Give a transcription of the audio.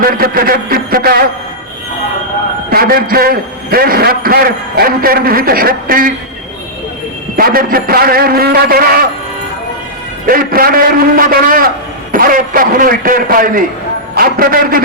তাদের যে প্রযোগদীপ্ততা, তাদের যে দেশ রক্ষার অন্তর্নিহিত শক্তি, তাদের যে প্রাণের উন্মাদনা, এই প্রাণের উন্মাদনা ভারত কখনোই টের পায়নি। আপনাদের যদি